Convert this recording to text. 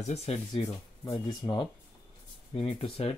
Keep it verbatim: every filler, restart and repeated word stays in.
As a set zero by this knob. We need to set.